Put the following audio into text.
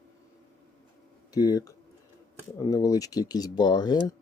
Так, невеличкі якісь баги.